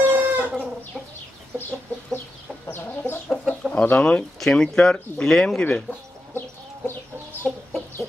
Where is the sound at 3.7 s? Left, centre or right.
Left.